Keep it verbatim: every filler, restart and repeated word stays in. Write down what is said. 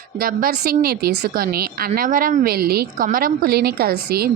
గబ్బర్ సింగ్ని తీసుకొని అన్నవరం వెళ్ళి కొమరం పులిని కలిసి.